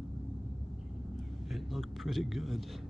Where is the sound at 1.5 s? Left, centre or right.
Centre.